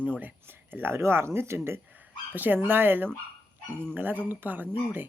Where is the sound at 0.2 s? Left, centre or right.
Right.